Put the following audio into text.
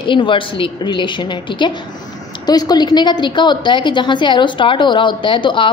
Inversely relation है, ठीक है। तो इसको लिखने का तरीका होता है कि जहाँ से एरो स्टार्ट हो रहा होता है तो आप।